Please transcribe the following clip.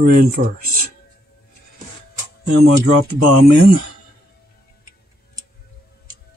In first. Then I'm going to drop the bottom in.